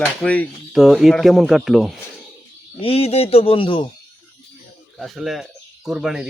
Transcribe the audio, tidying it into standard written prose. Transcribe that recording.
তো ঈদ কেমন কাটলো? ঈদ এই তো বন্ধু, আসলে কোরবানির।